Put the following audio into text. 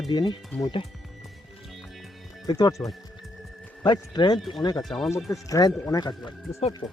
দিয়ে নি মইটা, দেখতে পাচ্ছ ভাই? ভাই স্ট্রেংথ অনেক আছে আমার মধ্যে, স্ট্রেংথ অনেক আছে ভাই, বুঝতে পারছো?